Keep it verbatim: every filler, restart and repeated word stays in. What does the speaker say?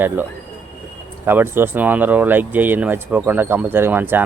కాబట్టి చూస్తున్న అందరూ లైక్ చేయండి మర్చిపోకుండా కంపల్సరీగా మన ఛానల్.